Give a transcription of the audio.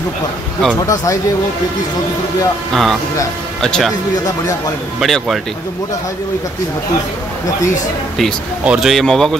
ऊपर जो छोटा साइज है वो 35-34 रुपया बिक रहा है। अच्छा। 35 भी ज़्यादा बढ़िया क्वालिटी। बढ़िया क्वालिटी। और जो मोटा साइज है वो 31, 32 या 30। 30। और जो ये महुआ को।